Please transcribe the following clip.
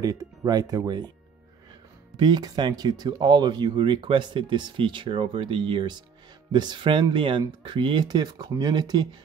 It right away. Big thank you to all of you who requested this feature over the years. This friendly and creative community.